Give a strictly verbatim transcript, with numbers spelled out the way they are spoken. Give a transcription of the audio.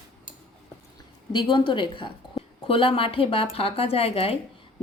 দিগন্ত রেখা, খোলা মাঠে বা ফাঁকা জায়গায়।